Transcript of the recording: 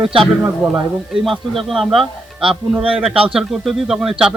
চাপের মাছ বলা হয়। এবং এই মাছটা যখন আমরা পুনরায় এটা কালচার করতে দিই, তখন এই চাপের